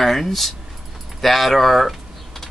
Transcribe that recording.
That are